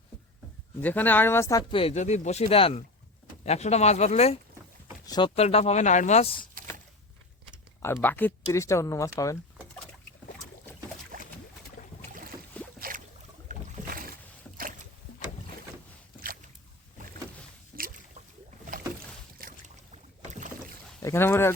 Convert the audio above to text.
যেখানে আড় মাছ থাকবে যদি বসি দেন 100টা মাছ বাঁধলে 70টা পাবেন আড় মাছ, আর বাকি 30টা অন্য মাছ পাবেন। এখানে।